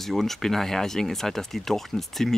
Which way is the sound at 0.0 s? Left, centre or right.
Centre.